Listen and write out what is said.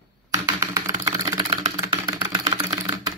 (no speech)